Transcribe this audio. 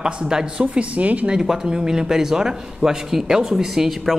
Capacidade suficiente, né, de 4.000 mAh. Eu acho que é o suficiente para